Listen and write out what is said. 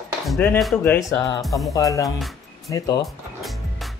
And then ito guys, kamukha lang nito.